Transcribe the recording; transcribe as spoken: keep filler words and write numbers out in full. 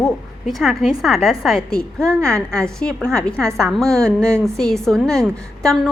วิชาคณิตศาสตร์และสถิติเพื่องานอาชีพ รหัสวิชา สามหมื่นหนึ่งสี่ศูนย์หนึ่ง จำนวน